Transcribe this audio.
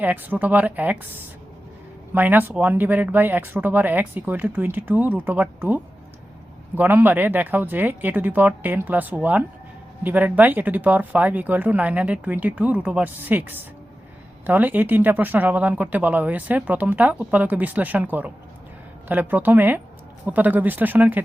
X root over x minus one divided by x root over x equal to 22 root over 2। গ নম্বরে দেখাও যে a to the power 10 plus one divided by a to the power 5 equal to 922 root over 6। তাহলে এই তিনটা প্রশ্ন সমাধান করতে বলা হয়েছে। প্রথমটা উৎপাদক বিশ্লেষণ করো। তাহলে প্রথমে উৎপাদক বিশ্লেষণের ক্ষেত্রে।